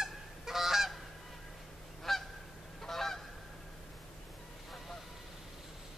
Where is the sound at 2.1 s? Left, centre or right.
Centre.